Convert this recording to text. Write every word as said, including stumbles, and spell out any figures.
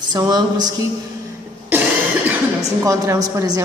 São ângulos que nós encontramos, por exemplo,